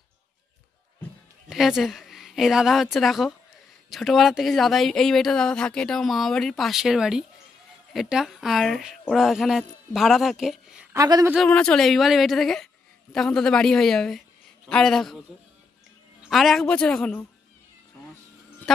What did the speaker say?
ঠিক আছে। এই দাদা হচ্ছে দেখো ছোটোবেলা থেকে দাদা এই বাড়িটা দাদা থাকে, এটাও মামা বাড়ির পাশের বাড়ি এটা। আর ওরা এখানে ভাড়া থাকে। আর কদিন বছর মনে হয় চলে যাবি বল এই বাড়িটা থেকে, তখন তোদের বাড়ি হয়ে যাবে। আরে দেখো আর এক বছর এখনো।